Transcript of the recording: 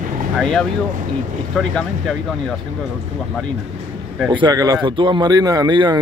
Ahí ha habido, y históricamente ha habido anidación de tortugas marinas. O sea que las tortugas marinas anidan.